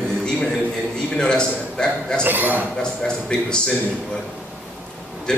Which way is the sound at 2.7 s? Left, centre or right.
Centre.